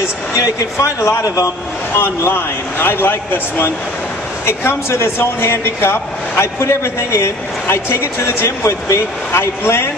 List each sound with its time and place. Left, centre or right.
0.7 s a man's voice: left
2.0 s speech: left
4.5 s speech: left